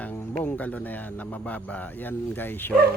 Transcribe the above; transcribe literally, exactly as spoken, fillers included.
Bungalow na yan na mababa. Yan guys yung